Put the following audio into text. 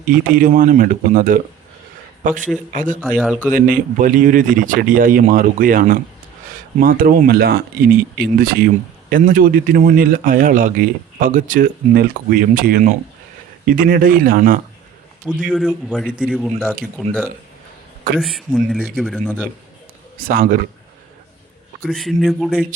ഈ തീരുമാനമെടുക്കുന്നത്. പക്ഷെ അത് അയാൾക്ക് തന്നെ വലിയൊരു തിരിച്ചടിയായി മാറുകയാണ്. മാത്രവുമല്ല, ഇനി എന്തു ചെയ്യും എന്ന ചോദ്യത്തിനു മുന്നിൽ അയാളാകെ പകച്ച് നിൽക്കുകയും ചെയ്യുന്നു. ഇതിനിടയിലാണ് പുതിയൊരു വഴിത്തിരിവുണ്ടാക്കിക്കൊണ്ട് കൃഷ് മുന്നിലേക്ക് വരുന്നത്. സാഗർ കൃഷിന്റെ കൂടെ.